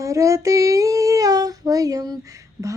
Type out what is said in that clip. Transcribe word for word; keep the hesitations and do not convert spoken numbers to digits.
Bharati ఆహ్వయం.